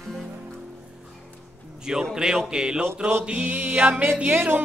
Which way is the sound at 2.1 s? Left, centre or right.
Centre.